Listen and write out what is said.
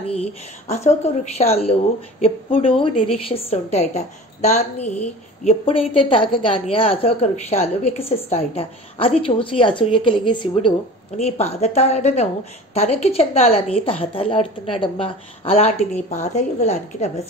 అశోక వృక్షాలు ఎప్పుడూ నిరీక్షిస్తుంటాయట. దాన్ని ఎప్పుడైతే తాకగానే అశోక వృక్షాలు వికసిస్తాయట. అది చూసి అసూయ కలిగి శివుడు నీ పాదతాడనం తనకి చెందాలని తహతలాడుతున్నాడమ్మా. అలాంటి నీ పాదయుగళానికి నమస్కారం.